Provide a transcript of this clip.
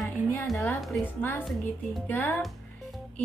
Nah, ini adalah prisma segitiga.